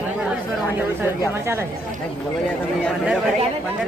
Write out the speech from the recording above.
ચાલે છે. 15.